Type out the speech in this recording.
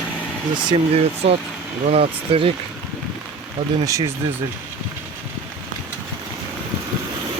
За 7900, 12 рік, 1,6 дизель.